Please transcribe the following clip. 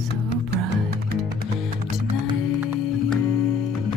So bright tonight.